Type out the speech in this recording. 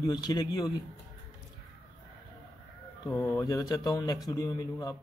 Video अच्छी लगी होगी। तो इजाज़त चाहता हूँ, नेक्स्ट वीडियो में मिलूँगा आपको।